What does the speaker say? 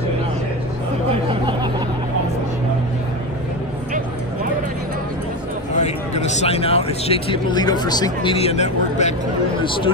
All right, I'm going to sign out. It's JT Ippolito for Sync Media Network back to you in the studio.